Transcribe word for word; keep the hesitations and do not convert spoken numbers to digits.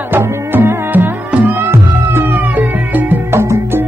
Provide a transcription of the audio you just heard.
Geuningan.